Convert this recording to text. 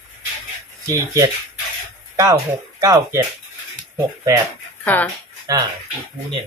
47 96 97 68 ค่ะ ที่ปูเน้น